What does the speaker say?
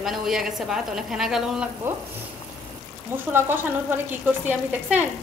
মানে হইয়া গেছে ভাত, অনেক ফেনা গালন লাগবো। মশলা কষানোর পরে কি করছি আমি দেখছেন?